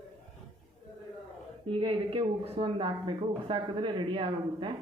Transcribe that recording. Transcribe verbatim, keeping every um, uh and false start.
ಈಗ ಇದಕ್ಕೆ ಉಕ್ಸು ಒಂದು ಹಾಕಬೇಕು. ಉಕ್ಸು ಹಾಕಿದ್ರೆ ರೆಡಿ ಆಗೋಗುತ್ತೆ.